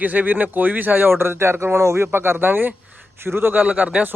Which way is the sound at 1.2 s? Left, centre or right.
Right.